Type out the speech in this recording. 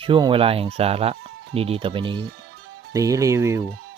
ช่วงเวลาแห่งสาระดีๆ ต่อไปนี้ ตีรีวิว